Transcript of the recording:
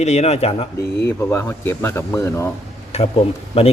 อีหลีเนาะอาจารย์เนาะ ดี เพราะว่าเฮาเจ็บมากับมือเนาะ ครับผมบัดนี้